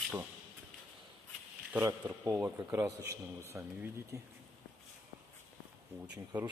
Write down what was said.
Что трактор по лакокрасочным вы сами видите. Очень хороший.